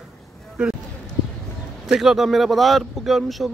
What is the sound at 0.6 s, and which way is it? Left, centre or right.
Speech, centre.